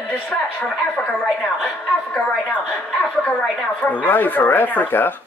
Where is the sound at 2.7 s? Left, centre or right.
Centre.